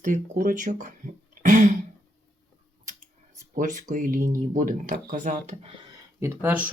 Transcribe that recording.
Курочок з польської лінії, будемо так казати. Від першого.